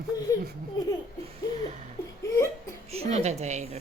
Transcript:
Şunu dedi Eylül.